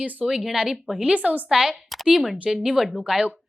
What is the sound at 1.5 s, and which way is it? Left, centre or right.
Speech, centre.